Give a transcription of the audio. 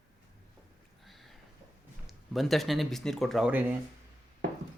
ಬಂದ ತಕ್ಷಣನೇ ಬಿಸಿನೀರು ಕೊಟ್ಟರು ಅವರೇನೆ.